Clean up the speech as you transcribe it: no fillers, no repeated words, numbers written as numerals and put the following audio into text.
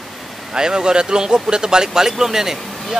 Ayamnya juga udah telungkup, udah terbalik-balik belum dia nih? Iya.